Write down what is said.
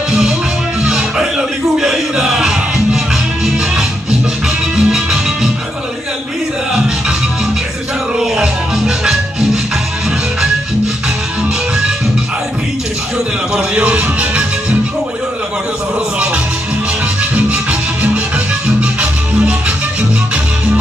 Baila mi cumbia linda. Ahí para la amiga Almita. Ese charro. Ay, pinche chillón del acordeón. Cómo llora el acordeón sabroso.